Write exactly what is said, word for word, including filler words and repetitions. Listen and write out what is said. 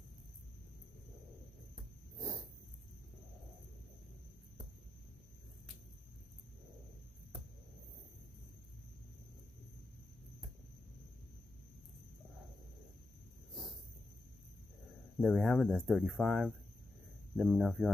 There we have it. That's thirty-five. Let me know if you want.